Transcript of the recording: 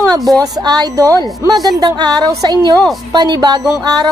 Mga boss idol, magandang araw sa inyo. Panibagong araw.